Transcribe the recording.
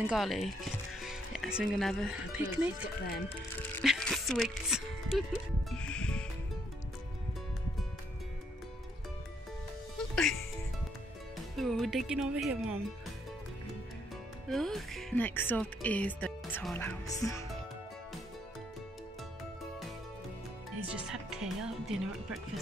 And garlic. Yeah, so I'm gonna have a picnic. Got them. Sweets. They're all digging over here, Mom. Look. Next up is the tall house. He's just had tea, dinner, breakfast.